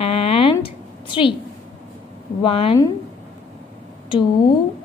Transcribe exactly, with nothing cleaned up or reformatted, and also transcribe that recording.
And three. One, two.